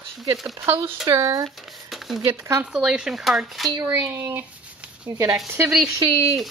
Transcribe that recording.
You get the poster, you get the constellation card keyring, you get activity sheet.